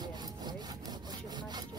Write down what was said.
Więcej. 18.